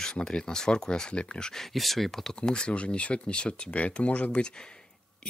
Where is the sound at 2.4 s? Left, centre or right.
Left.